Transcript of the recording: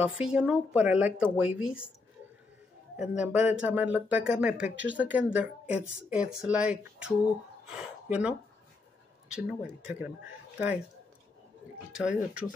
Fluffy, you know, but I like the wavies. And then by the time I look back at my pictures again, there it's like too, you know. You know what you're talking about. Guys, to tell you the truth,